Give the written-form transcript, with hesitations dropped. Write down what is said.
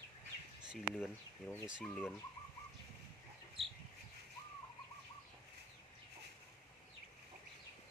ស៊ីលឿនយល់វាស៊ីលឿន។